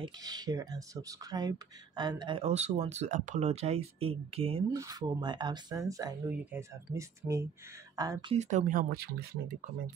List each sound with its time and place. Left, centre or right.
0.0 s speech: centre
8.4 s speech: right